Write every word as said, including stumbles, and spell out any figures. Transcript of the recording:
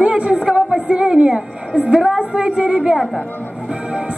Кузнеченского поселения. Здравствуйте, ребята!